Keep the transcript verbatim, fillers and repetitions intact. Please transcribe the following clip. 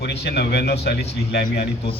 एकोणीसशे नव्याण्णव सालीच लिहिला आहे मी आणि तो.